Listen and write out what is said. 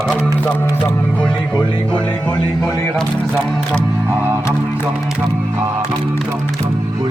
Ram, sam, sam, gulli, gulli, gulli, gulli, gulli, ram, sam, sam, ah, ram, sam, sam, ah, ram, sam, sam.